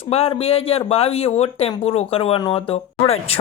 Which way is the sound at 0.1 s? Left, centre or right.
Left.